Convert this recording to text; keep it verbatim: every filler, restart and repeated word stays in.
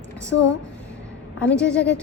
So আমি যে জায়গায়।